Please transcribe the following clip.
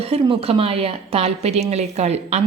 ബഹിർമുഖമായ താൽപ്പര്യങ്ങളെക്കാൾ.